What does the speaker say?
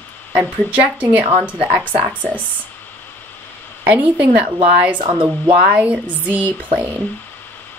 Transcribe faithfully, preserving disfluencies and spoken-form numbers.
and projecting it onto the x-axis. Anything that lies on the Y Z plane.